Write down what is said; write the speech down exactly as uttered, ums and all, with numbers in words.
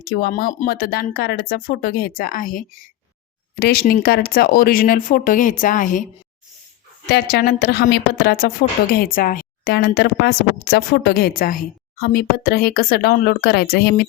किंवा मग मतदान कार्डचा फोटो घ्यायचा आहे. रेशनिंग कार्डचा ओरिजिनल फोटो घ्यायचा आहे. त्याच्यानंतर हमीपत्राचा फोटो घ्यायचा आहे. त्यानंतर पासबुकचा फोटो घ्यायचा आहे. हमीपत्र हे कसं डाउनलोड करायचं हे मी.